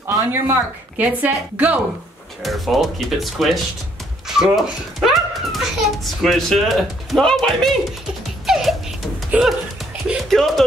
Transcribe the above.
On your mark, get set, go. Careful, keep it squished. Squish it. No, bite me. Kill.